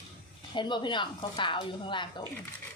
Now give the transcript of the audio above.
เห็นบ่พี่น้องขาวๆอยู่ข้างล่างโต๊ะ